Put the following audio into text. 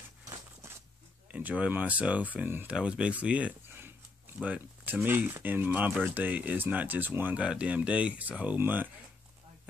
Enjoy myself, and that was basically it. But to me, and my birthday is not just one goddamn day. It's a whole month.